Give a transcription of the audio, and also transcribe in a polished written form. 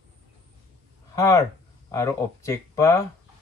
Her aro object-ba.